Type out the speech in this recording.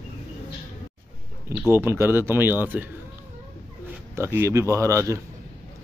इनको ओपन कर देता हूँ मैं यहाँ से ताकि ये भी बाहर आ जाए।